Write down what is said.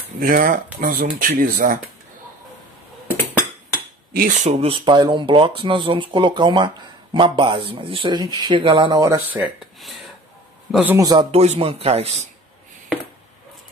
Já nós vamos utilizar. E sobre os pylon blocks nós vamos colocar uma base, mas isso aí a gente chega lá na hora certa. Nós vamos usar dois mancais.